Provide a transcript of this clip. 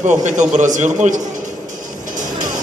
Хотел бы развернуть.